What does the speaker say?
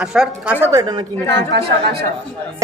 কাঁসা তো এটা নাকি? কাঁসা কাঁসা।